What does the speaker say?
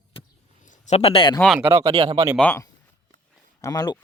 สับปะแดดฮ้อนกะดอกกะเดี้ยแท้บ่นี่บ่ เอามาลูก